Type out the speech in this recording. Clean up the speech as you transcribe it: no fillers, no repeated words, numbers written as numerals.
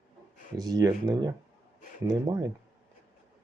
З'єднання немає.